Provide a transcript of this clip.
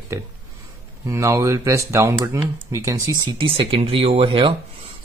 Now we will press down button. We can see CT secondary over here.